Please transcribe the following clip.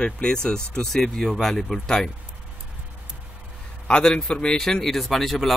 Places to save your valuable time. Other information, it is punishable.